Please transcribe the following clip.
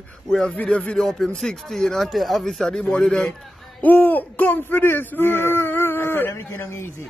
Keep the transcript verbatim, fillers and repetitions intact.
We have video video up him sixteen and tell officer the body them. Who come for this? Yeah. I said them licking easy.